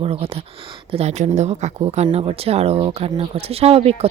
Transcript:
বড় কথা। তো তার জন্য দেখো কাকুও কান্না করছে, আরও কান্না করছে, স্বাভাবিক কথা।